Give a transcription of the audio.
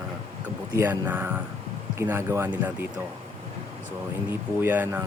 Kabutihan na ginagawa nila dito. So hindi po yan ang